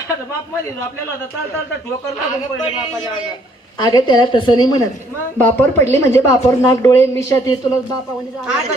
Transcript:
आता बाप मध्ये आपल्याला आता चालता चालता ठोकर लागून पडले बापाच्या अंगात. अगं, त्याला तसं नाही म्हणत. बापावर पडले म्हणजे बापावर नाक, डोळे, मिशा, ते तुला बापा. आता.